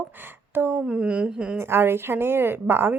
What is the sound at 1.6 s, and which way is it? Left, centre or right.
Speech, right.